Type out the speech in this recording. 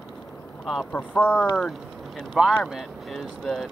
Preferred environment is the